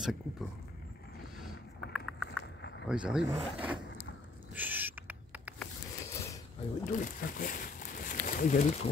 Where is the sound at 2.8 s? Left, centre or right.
Centre.